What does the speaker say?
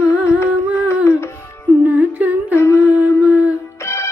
మామ, నా చందమామ.